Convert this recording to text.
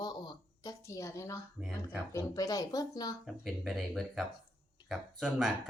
บ่ออกจักเที่ยเลยเนาะ แม่นครับ มันก็เป็นไปได้เบิดเนาะ ก็เป็นไปได้เบิดครับ ครับ ส่วนมาก